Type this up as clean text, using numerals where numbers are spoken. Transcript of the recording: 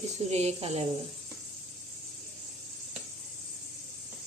सुरेख आलाय बघा.